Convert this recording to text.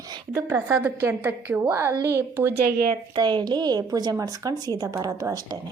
ಇದು ಪ್ರಸಾದಕ್ಕೆ ಅಂತ ಕ್ಯೂ, ಅಲ್ಲಿ ಪೂಜೆಗೆ ಅಂತ ಹೇಳಿ ಪೂಜೆ ಮಾಡಿಸ್ಕೊಂಡು ಸೀದಾ ಬರೋದು ಅಷ್ಟೇ.